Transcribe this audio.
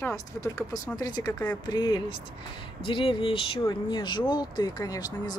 Вы только посмотрите, какая прелесть. Деревья еще не желтые, конечно, не